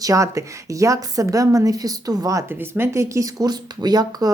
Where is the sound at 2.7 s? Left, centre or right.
Right.